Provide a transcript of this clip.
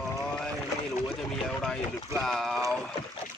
ยไม่รู้ว่าจะมีอะไรหรือเปล่า